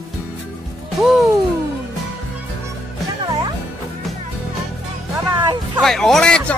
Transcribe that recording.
跟過嚟啊！拜拜。喂，我咧。